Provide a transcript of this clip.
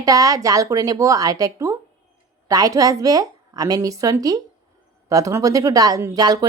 এটা জাল করে নেব, আর এটা একটু টাইট হয়ে আসবে আমের মিশ্রণটি, ততক্ষণ পর্যন্ত একটু জাল করে।